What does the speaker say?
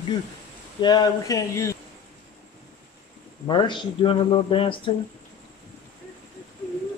Yeah, we can't use. Merce, you doing a little dance too?